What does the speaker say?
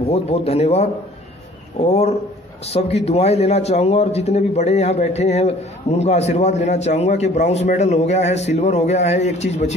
बहुत बहुत धन्यवाद। और सबकी दुआएं लेना चाहूँगा और जितने भी बड़े यहाँ बैठे हैं उनका आशीर्वाद लेना चाहूँगा कि ब्रॉन्ज मेडल हो गया है, सिल्वर हो गया है, एक चीज़ बची।